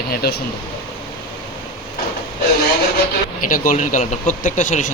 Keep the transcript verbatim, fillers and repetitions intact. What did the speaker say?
এটাও সুন্দর। এটা গোল্ডেন কালারটা, প্রত্যেকটা শাড়ি।